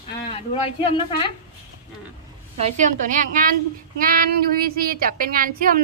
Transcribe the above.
ดูรอยเชื่อมนะคะ รอยเชื่อมตัวเนี้ยงาน UPVC จะเป็นงานเชื่อม